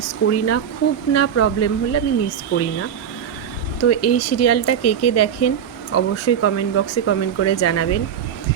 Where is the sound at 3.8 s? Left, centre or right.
Left.